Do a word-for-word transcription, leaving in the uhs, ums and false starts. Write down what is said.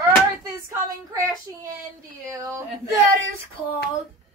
Earth is coming crashing into you. That is called.